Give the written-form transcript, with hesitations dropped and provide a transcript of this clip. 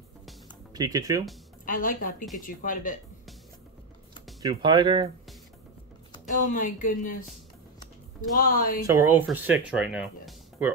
Pikachu. I like that Pikachu quite a bit. Dewpider. Oh my goodness. Why? So we're 0 for 6 right now. Yes. We're